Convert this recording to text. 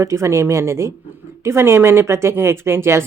Tiffin ఏమి అనేది, tiffin ఏమి అని ప్రత్యేకంగా ఎక్స్ప్లెయిన్ చేయాల్సిన.